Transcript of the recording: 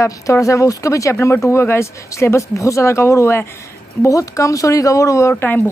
थोड़ा सा वो उसका भी चैप्टर नंबर 2 है गाइस। सिलेबस बहुत ज़्यादा कवर हुआ है, बहुत कम स्टोरी कवर हुआ है और टाइम।